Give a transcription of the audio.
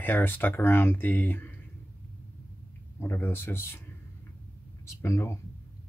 Hair stuck around the, whatever this is, spindle.